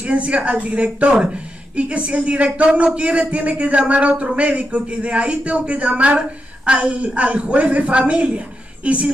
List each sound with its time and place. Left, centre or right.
0.0 s speech: right